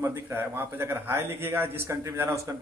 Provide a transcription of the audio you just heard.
दिख रहा है वहां पे जाकर हाई लिखिएगा, जिस कंट्री में जाना उस कंट्री।